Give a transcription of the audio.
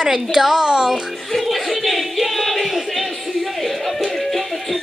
A doll.